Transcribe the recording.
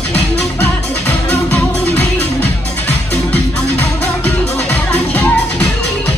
Ain't nobody gonna hold me. I'm gonna be all that I can be.